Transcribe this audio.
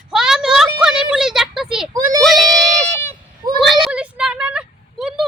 হ্যাঁ, আমি অক্ষণে পুলিশ ডাকতেছি। Police, police, police, না না না বন্ধু।